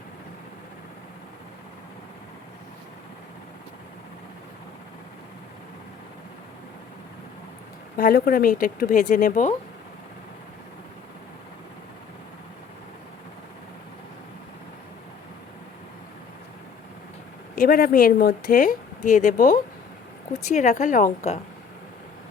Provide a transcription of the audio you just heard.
ভালো করে আমি এটা একটু ভেজে নেব। এবার আমি এর মধ্যে দিয়ে দেব কুচিয়ে রাখা লঙ্কা।